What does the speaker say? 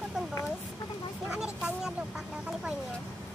Cotton balls. Yung American nga blue pack daw, California.